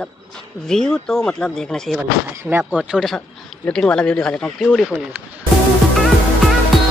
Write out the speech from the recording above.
View तो मतलब देखने से ही बनता है। मैं आपको छोटा सा लुकिंग वाला व्यू दिखा देता हूँ, ब्यूटीफुल व्यू।